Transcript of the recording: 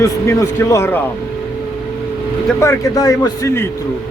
Плюс-мінус кілограм. І тепер кидаємо селітру.